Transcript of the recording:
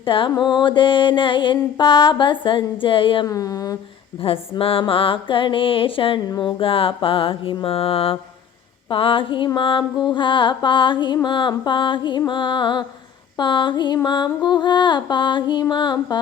ഇഷ്ടമോദേന N പാപസഞ്ചയം ഭസ്മമാക്കണേ Shanmukha പാഹിമാ. പാഹി മാം ഗുഹ പാഹി മാം പാഹി മാ പാഹി മാം ഗുഹ പാഹി മാം.